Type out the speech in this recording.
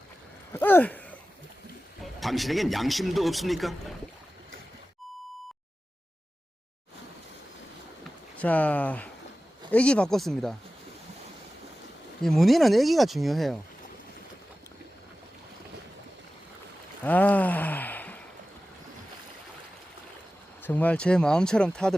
당신에겐 양심도 없습니까? 자, 에기 바꿨습니다. 이 무늬는 에기가 중요해요. 아, 정말 제 마음처럼 타더.